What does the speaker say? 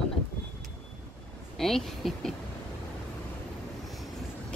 Hein?